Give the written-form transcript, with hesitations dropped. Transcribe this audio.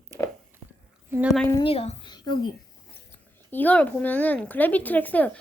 근데 말입니다. 여기 이걸 보면은 그래비트렉스.